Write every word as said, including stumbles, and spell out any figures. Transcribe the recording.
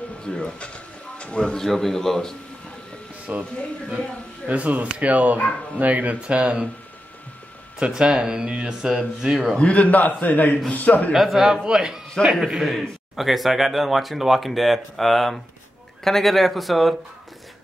Zero. With zero being the lowest. So th- this is a scale of negative ten to ten, and you just said zero. You did not say negative. Shut your That's face. halfway. Shut your face. Okay, so I got done watching The Walking Dead. Um, kind of good episode.